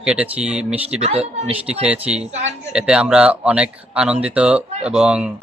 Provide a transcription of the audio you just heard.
কেটেছি, মিষ্টি খেয়েছি। এতে আমরা অনেক আনন্দিত এবং।